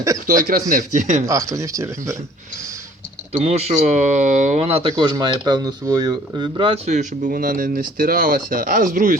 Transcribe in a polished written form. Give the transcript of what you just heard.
Хто якраз не в темі. А, кто не в теме, да. Тому що вона також має певну свою вібрацію, щоб вона не стиралася. А з другої